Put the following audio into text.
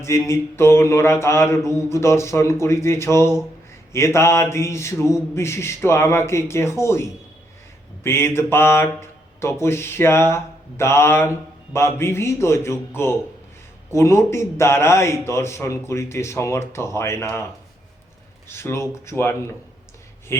যে নিত্য নরাকার রূপ দর্শন করিতেছ, এতাদৃশ রূপ বিশিষ্ট আমাকে কেহই বেদপাঠ, তপস্যা, দান বা বিবিধ যজ্ঞ কোনটির দ্বারাই দর্শন করিতে সমর্থ হয় না। শ্লোক 54। হে।